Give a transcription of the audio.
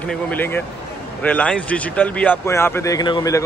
देखने को मिलेंगे। रिलायंस डिजिटल भी आपको यहाँ पे देखने को मिलेगा।